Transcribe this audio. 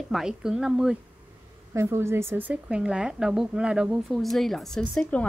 7 cứng 50. Khoen Fuji sứ xích khoen lá, đầu bu cũng là đầu bu Fuji lọ sứ xích luôn ạ.